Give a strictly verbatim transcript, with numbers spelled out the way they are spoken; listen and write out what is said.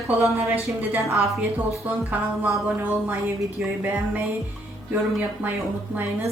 Olanlara şimdiden afiyet olsun. Kanalıma abone olmayı, videoyu beğenmeyi, yorum yapmayı unutmayınız.